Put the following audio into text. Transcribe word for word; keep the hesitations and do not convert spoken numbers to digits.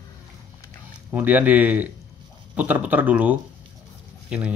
Kemudian diputar-putar dulu ininya.